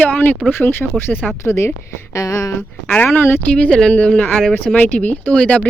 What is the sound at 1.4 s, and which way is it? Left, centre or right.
Speech, left.